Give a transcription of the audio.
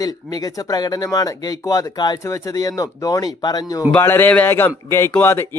മികച്ച പ്രകടനമാണ് ഗെയ്ക്വാദ് കാഴ്ചവെച്ചത് എന്നും ധോണി പറഞ്ഞു. വളരെ വേഗം ഗെയ്ക്വാദ്.